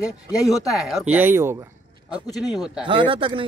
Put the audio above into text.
यही होता है और यही होगा और कुछ नहीं होता है। तक नहीं।